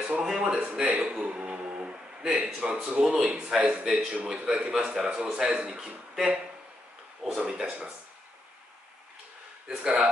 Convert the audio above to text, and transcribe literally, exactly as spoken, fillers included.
その辺はですね、よくね、一番都合のいいサイズで注文いただきましたら、そのサイズに切ってお納めいたします。ですから。